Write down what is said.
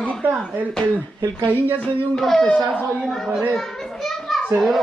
El Caín ya se dio un golpezazo ahí en la pared. Se dio la